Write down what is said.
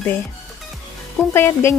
Kung kaya't ganyan.